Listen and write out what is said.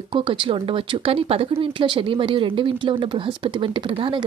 ఎక్కువ ఖర్చులు ఉండవచ్చు. కానీ 11వ ఇంట్లో శని మరియు 2వ ఇంట్లో ఉన్న బృహస్పతి వంటి ప్రధాన